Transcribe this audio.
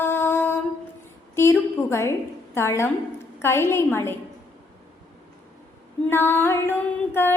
திருப்புகழ். தலம் கைலைமலை. நாளும்.